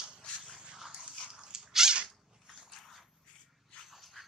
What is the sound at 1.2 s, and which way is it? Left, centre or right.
Dog, right.